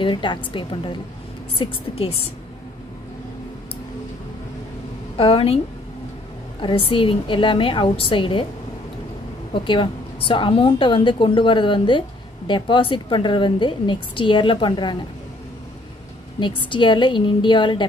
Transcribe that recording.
Tax பே பண்ணுறதுல. Sixth case, earning receiving எல்லாமே out side, ஓகேவா? ஸோ அமௌண்ட்டை வந்து கொண்டு வரது வந்து டெபாசிட் பண்ணுறது வந்து நெக்ஸ்ட் இயரில் பண்ணுறாங்க. நெக்ஸ்ட் இயரில் இன் இந்தியாவில்.